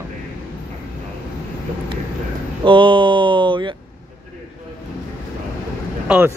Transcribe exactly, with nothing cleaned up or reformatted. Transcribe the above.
哦耶！二十。